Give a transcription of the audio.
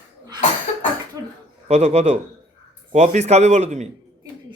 কত কত ক পিস খাবে বলো তুমি?